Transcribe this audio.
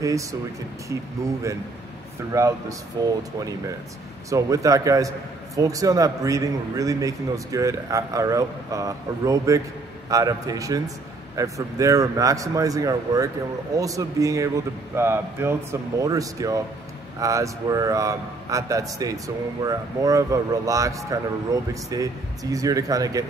Pace so we can keep moving throughout this full 20 minutes. So with that, guys, focusing on that breathing, we're really making those good aerobic adaptations. And from there, we're maximizing our work, and we're also being able to build some motor skill as we're at that state. So when we're at more of a relaxed kind of aerobic state, it's easier to kind of get